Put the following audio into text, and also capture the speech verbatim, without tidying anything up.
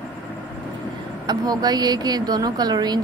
अब होगा ये कि दोनों क्लोरीन।